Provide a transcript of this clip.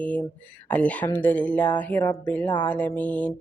അൽഹംദുലില്ലാഹി റബ്ബിൽ ആലമീൻ.